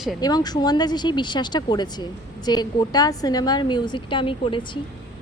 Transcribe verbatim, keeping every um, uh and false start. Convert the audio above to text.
এবং সুমনদা যে সেই বিশ্বাসটা করেছে যে গোটা সিনেমার মিউজিকটা আমি করেছি।